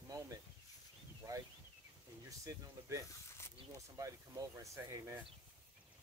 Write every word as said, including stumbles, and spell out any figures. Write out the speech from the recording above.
Moment, right? And you're sitting on the bench and you want somebody to come over and say, hey, man,